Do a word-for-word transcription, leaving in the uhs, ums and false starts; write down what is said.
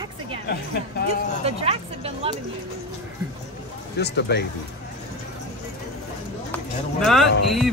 Again. You, the Jacks have been loving you. Just a baby. Not even.